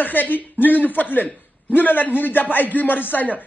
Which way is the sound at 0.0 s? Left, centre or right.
Left.